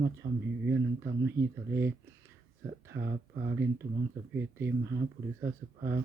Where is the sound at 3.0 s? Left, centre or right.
Right.